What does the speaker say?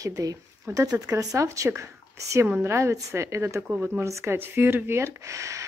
Орхидей. Вот этот красавчик, всем он нравится. Это такой вот, можно сказать, фейерверк.